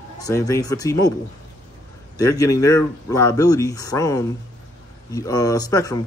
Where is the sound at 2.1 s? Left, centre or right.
Centre.